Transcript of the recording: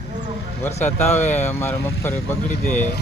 વરસાદ આવે, અમારે મગફળી બગડી જાય.